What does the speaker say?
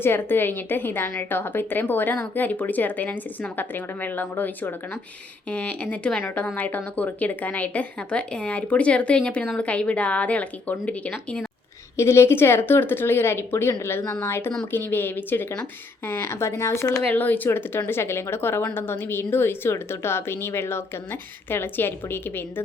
ചേർത്ത് കഴിഞ്ഞിട്ട് ഇതാണ് കേട്ടോ. അപ്പോൾ ഇത്രയും പോരാ, നമുക്ക് അരിപ്പൊടി ചേർത്തതിനനുസരിച്ച് നമുക്ക് അത്രയും കൂടെ വെള്ളം കൂടെ ഒഴിച്ച് കൊടുക്കണം. എന്നിട്ട് വേണം കേട്ടോ നന്നായിട്ടൊന്ന് കുറുക്കിയെടുക്കാനായിട്ട്. അപ്പോൾ അരിപ്പൊടി ചേർത്ത് കഴിഞ്ഞാൽ പിന്നെ നമ്മൾ കൈവിടാതെ ഇളക്കിക്കൊണ്ടിരിക്കണം. ഇനി ഇതിലേക്ക് ചേർത്ത് കൊടുത്തിട്ടുള്ള ഈ ഒരു അരിപ്പൊടി ഉണ്ടല്ലോ, അത് നന്നായിട്ട് നമുക്കിനി വേവിച്ചെടുക്കണം. അപ്പോൾ അതിനാവശ്യമുള്ള വെള്ളം ഒഴിച്ച് കൊടുത്തിട്ടുണ്ട്. ശകലം കൂടെ കുറവുണ്ടെന്ന് തോന്നി വീണ്ടും ഒഴിച്ച് കൊടുത്തു കേട്ടോ. അപ്പോൾ ഇനി വെള്ളമൊക്കെ ഒന്ന് തിളച്ച് അരിപ്പൊടിയൊക്കെ വെന്ത്.